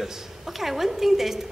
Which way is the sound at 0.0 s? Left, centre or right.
Centre.